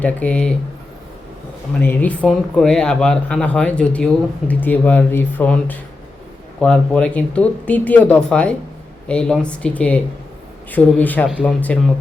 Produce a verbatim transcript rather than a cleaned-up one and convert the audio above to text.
এটাকে মানে রিফন্ড করে আবার আনা হয়। যদিও দ্বিতীয়বার রিফন্ড করার পরে কিন্তু তৃতীয় দফায় এই লঞ্চটিকে সুরভি সাত লঞ্চের মতো।